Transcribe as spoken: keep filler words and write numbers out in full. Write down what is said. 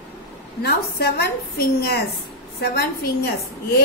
Now seven fingers, seven fingers.